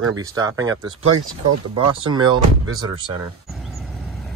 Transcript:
We're going to be stopping at this place called the Boston Mill Visitor Center.